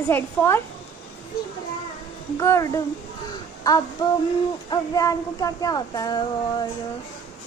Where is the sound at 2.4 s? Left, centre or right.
Centre.